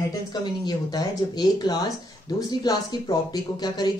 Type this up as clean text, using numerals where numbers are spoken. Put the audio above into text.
Inheritance का meaning ये होता है जब एक क्लास दूसरी क्लास की प्रॉपर्टी को क्या करेगी?